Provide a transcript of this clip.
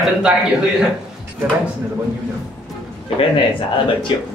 Tính toán dữ vậy. Cái vest này là bao nhiêu nhỉ? Cái vest này giá là 7 triệu.